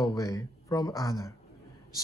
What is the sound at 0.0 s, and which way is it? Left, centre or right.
Speech, centre.